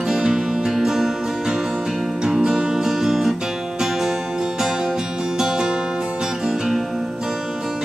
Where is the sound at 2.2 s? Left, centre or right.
Centre.